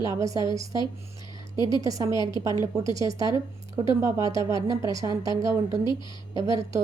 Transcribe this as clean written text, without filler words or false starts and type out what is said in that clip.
లాభసాయిస్తాయి. నిర్ణీత సమయానికి పనులు పూర్తి చేస్తారు. కుటుంబ వాతావరణం ప్రశాంతంగా ఉంటుంది. ఎవరితో.